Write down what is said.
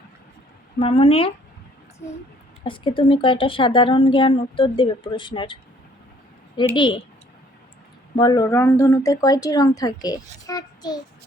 মামুনি, আজকে তুমি কয়টা সাধারণ জ্ঞান উত্তর দেবে প্রশ্নের? রেডি? বলো, রংধনুতে কয়টি রং থাকে? 7টি।